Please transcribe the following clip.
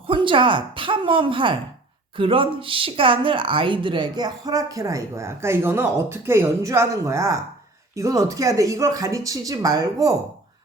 혼자 탐험할 그런 시간을 아이들에게 허락해라 이거야. 그러니까 이거는 어떻게 연주하는 거야. 이건 어떻게 해야 돼? 이걸 가르치지 말고.